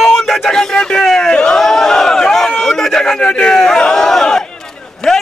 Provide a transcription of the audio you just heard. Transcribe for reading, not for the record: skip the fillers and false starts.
Jagan Reddy, Jagan Reddy.